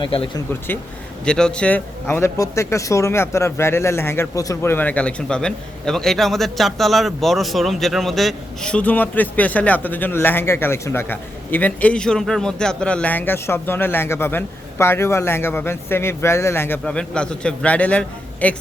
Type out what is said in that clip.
Collection করছি, যেটা হচ্ছে আমাদের প্রত্যেকটা শোরুমে আপনারা ব্রাইডালের লেহেঙ্গার প্রচুর পরিমাণে কালেকশন পাবেন। এবং এটা আমাদের চারতলার বড় শোরুম, যেটার মধ্যে শুধুমাত্র স্পেশালি আপনাদের জন্য লেহেঙ্গার কালেকশন রাখা। ইভেন এই শোরুমটার মধ্যে আপনারা লেহেঙ্গা, সব ধরনের লেহেঙ্গা পাবেন, পার্টি ওয়ার লেহেঙ্গা পাবেন, সেমি ব্রাইডালের লেহেঙ্গা পাবেন, প্লাস হচ্ছে ব্রাইডালের।